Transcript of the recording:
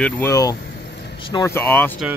Goodwill. It's north of Austin.